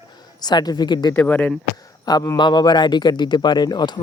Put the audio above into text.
Certificate দিতে পারেন, মা বাবার আইডি কার্ড দিতে পারেন, অথবা।